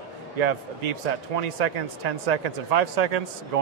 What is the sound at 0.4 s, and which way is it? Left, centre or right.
A man's voice, right.